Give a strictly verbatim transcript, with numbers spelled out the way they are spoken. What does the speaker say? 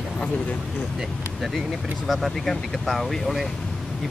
Maaf ya, Mas, ya. Iya. Ya, jadi ini peristiwa tadi kan diketahui oleh.